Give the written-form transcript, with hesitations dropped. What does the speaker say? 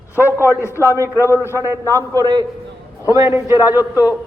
So called Islamic রেভলিউশনের নাম করে খোমেনির যে রাজত্ব।